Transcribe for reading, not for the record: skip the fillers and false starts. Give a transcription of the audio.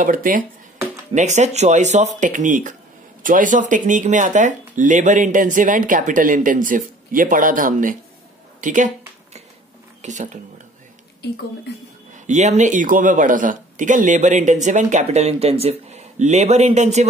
बढ़ते हैं। नेक्स्ट है choice of technique. Choice of technique में आता है labour intensive and capital intensive, ये पढ़ा था हमने, ठीक है। किस चैप्टर में पढ़ा था? इको में। ये हमने इको में पढ़ा था, ठीक है। Labour intensive and capital intensive. Labour intensive।